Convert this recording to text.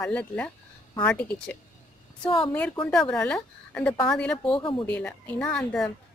பள்ளத்தில் மாட்டிக்கிச்சு. ஸோ மேற்கொண்டு அவரால் அந்த பாதையில் போக முடியலை. ஏன்னா அந்த